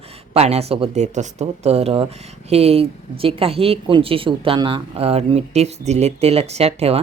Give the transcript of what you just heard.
पाण्यासोबत देत असतो. तर हे जे काही कुंची शिवताना मी टिप्स दिले ते लक्षात ठेवा.